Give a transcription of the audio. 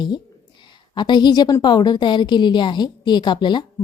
आता ही जी आपण पावडर तयार केलेली आहे ती एक आपल्याला.